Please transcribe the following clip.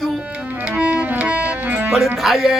પણ થાય.